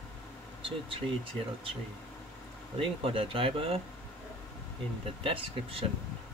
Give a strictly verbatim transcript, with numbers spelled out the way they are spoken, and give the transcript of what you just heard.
two three zero three. Link for the driver in the description.